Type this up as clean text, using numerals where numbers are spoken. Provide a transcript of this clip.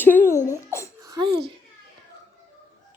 Şöyle. Hayır.